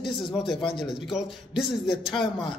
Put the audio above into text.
This is not evangelist because this is the time a.